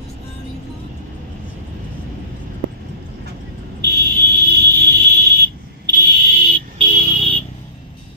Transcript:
(no speech)